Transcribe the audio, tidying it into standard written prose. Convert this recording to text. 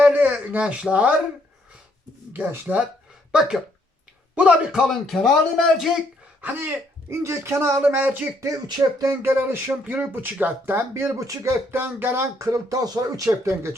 Değerli gençler, bakın bu da bir kalın kenarlı mercek. Hani ince kenarlı mercekte 3F'ten gelen ışın 1,5 F'ten, 1,5 F'ten gelen kırıldıktan sonra 3F'ten geçiyor.